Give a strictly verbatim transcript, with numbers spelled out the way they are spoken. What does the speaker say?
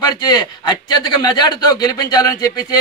పరిచి అత్యధిక మెజార్టీతో గెలిపించాలని చెప్పేసి.